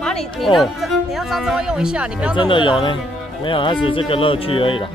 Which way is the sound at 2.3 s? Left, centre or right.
Centre.